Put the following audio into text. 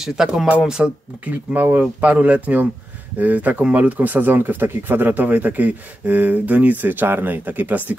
Taką małą, paruletnią, taką malutką sadzonkę w takiej kwadratowej takiej donicy czarnej, takiej plastikowej.